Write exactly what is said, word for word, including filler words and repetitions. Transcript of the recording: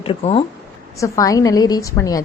இருக்கோம். So finally reach பண்ணியாச்சு.